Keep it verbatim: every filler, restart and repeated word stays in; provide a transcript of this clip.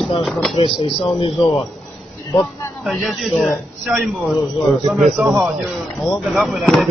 Tash më presa, i sa unë izova. 等下就是下一步，上面烧好就给他回来。